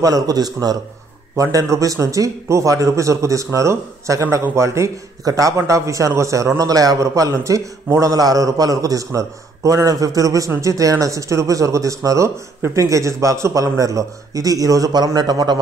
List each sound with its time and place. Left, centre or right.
0.0 s a man's voice: right